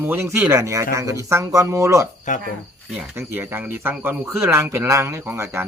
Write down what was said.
หมู่จังซี่แหละเนี่ยอาจารย์ก็สิสั่งก่อนหมู่โลด ครับผม เนี่ยจังซี่อาจารย์ก็สิสั่งก่อนหมู่คือลางเป็นลางในของอาจารย์